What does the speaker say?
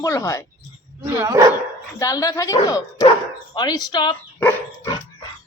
হয়, ডালডা থাকে তো, অরেঞ্জ টপ।